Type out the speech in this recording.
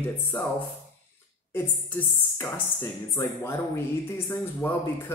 Itself, it's disgusting. It's like, why don't we eat these things? Well, because